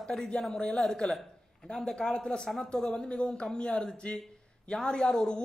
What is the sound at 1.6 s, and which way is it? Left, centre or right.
A man's voice, left.